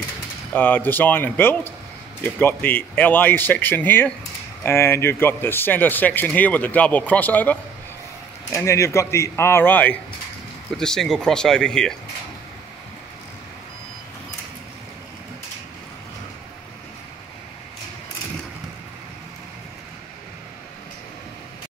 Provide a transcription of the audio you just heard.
Design and build. You've got the LA section here, and you've got the center section here with the double crossover, and then you've got the RA with the single crossover here.